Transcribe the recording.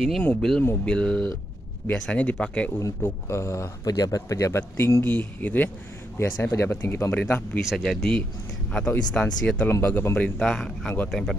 Ini mobil-mobil biasanya dipakai untuk pejabat-pejabat tinggi gitu ya. Biasanya pejabat tinggi pemerintah bisa jadi, atau instansi atau lembaga pemerintah, anggota MPR.